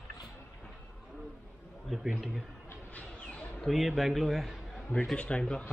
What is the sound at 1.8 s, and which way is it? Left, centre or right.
Speech, centre.